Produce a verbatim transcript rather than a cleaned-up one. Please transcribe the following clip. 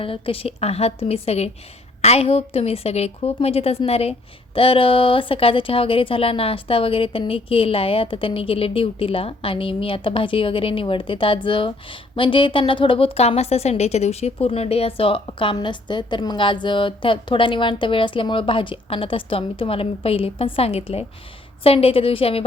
कसे आहात तुम्ही सगळे? I hope तुम्ही सगळे खूप मजेत असणार आहे. तर अ, सकाळचा चहा वगैरे झाला, नाश्ता वगैरे त्यांनी केला आहे. आता त्यांनी गेले ड्युटीला आणि मी आता भाजी वगैरे निवडते. तर आज अ, म्हणजे त्यांना थोडं बहुत काम असतं संडेच्या दिवशी, पूर्ण डे असं काम नसतं. तर मग आज अ, थ थोडा निवांत वेळ असल्यामुळं भाजी आणत असतो आम्ही. तुम्हाला मी पहिले पण सांगितलं आहे, संडेच्या दिवशी आम्ही.